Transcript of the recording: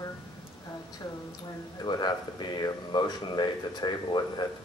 To when? It would have to be a motion made to table it at